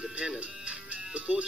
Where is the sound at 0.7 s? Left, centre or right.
Right.